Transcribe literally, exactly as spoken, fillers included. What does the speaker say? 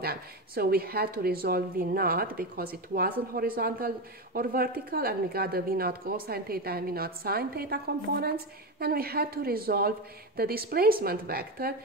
Them. So we had to resolve V naught because it wasn't horizontal or vertical, and we got the V naught cosine theta and V naught sine theta components, and we had to resolve the displacement vector.